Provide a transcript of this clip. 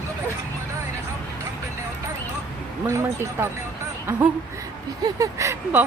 มึง TikTok เอ้า บอก